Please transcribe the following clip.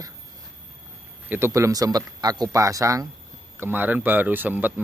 Itu belum sempat aku pasang. Kemarin baru sempat.